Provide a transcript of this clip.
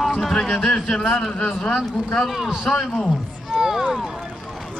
Se pregătește Lara Răzvan cu calul Șoimu.